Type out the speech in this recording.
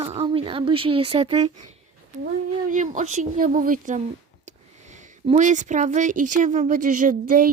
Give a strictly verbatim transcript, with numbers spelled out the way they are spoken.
Amin, aby się niestety. No nie wiem odcinka, bo wiecie tam moje sprawy i chciałem wam powiedzieć, że Day.